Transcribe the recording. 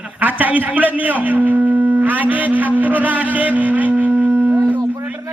আচ্ছা, স্কুলের নিয়ম, আগে ছাত্ররা আসে।